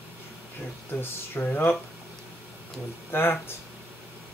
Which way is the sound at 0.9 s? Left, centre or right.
Left.